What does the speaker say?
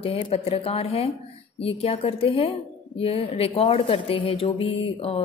हैं पत्रकार हैं, ये क्या करते हैं? ये रिकॉर्ड करते हैं जो भी।